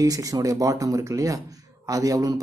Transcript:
செக்ஷனுடைய bottom இருக்கு இல்லையா, அது எவ்வளோன்னு.